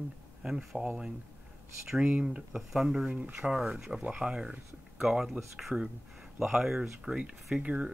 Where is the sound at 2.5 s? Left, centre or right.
Centre.